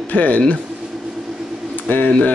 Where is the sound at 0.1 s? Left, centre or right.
Left.